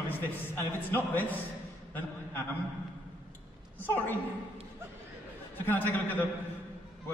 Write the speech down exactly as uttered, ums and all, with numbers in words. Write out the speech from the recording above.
Is this, and if it's not this, then I am sorry. So can I take a look at the